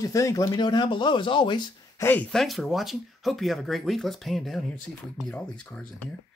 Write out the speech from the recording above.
You think? Let me know down below, as always. Hey, thanks for watching. Hope you have a great week. Let's pan down here and see if we can get all these cards in here.